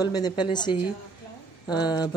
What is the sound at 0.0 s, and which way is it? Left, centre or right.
Speech, centre.